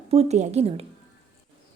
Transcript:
ಪೂರ್ತಿಯಾಗಿ ನೋಡಿ.